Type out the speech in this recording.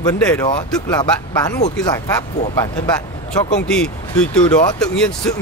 Vấn đề đó, tức là bạn bán một cái giải pháp của bản thân bạn cho công ty, thì từ đó tự nhiên sự.